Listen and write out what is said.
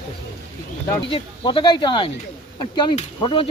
যে পতাকাই টাঙায়নি। আর কি আমি ঘটনা।